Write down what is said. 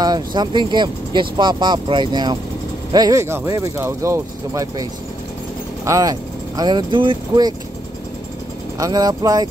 Something can just pop up right now. Hey, here we go. Here we go. It goes to my face. All right, I'm gonna do it quick. I'm gonna apply.